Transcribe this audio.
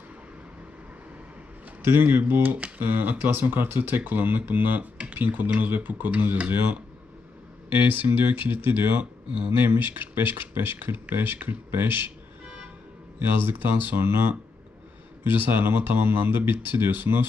Dediğim gibi bu aktivasyon kartı tek kullanımlık. Bunda pin kodunuz ve PUK kodunuz yazıyor. eSIM diyor, kilitli diyor. Neymiş? 45 45 45 45 yazdıktan sonra hücresel ayarlama tamamlandı, bitti diyorsunuz.